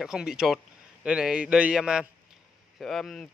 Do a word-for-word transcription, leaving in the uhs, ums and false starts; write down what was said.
Sẽ không bị chột. Đây này, đây em sẽ.